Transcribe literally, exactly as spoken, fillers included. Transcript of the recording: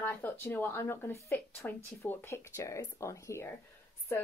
I thought, you know what, I'm not gonna fit twenty-four pictures on here. So